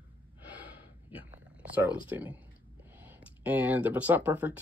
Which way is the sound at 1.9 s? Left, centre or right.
Centre.